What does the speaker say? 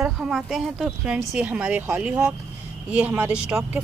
तरफ हम आते हैं तो फ्रेंड्स ये हमारे हॉलीहॉक, ये हमारे स्टॉक के